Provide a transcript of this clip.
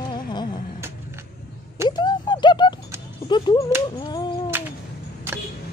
Itu udah dulu. Nah.